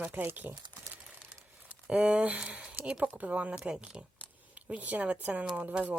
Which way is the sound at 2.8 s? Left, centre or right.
Centre.